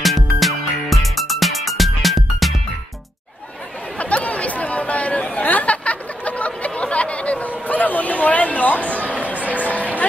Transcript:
肩もみしてもらえる。肩もんでもらえる。肩もんでもらえるの？